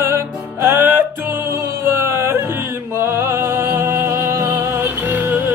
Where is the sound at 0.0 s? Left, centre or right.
Right.